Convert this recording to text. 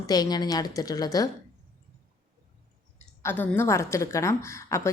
തേങ്ങയാണ് ഞാൻ എടുത്തിട്ടുള്ളത്. അതൊന്ന് വറുത്തെടുക്കണം. അപ്പോൾ.